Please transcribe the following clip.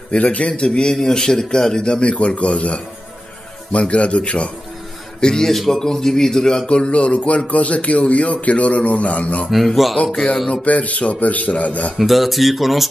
E la gente viene a cercare da me qualcosa, malgrado ciò. E riesco a condividere con loro qualcosa che ho io che loro non hanno, Guarda, o che hanno perso per strada. Ti conosco.